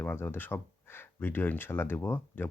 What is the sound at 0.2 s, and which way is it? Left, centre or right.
Speech, left.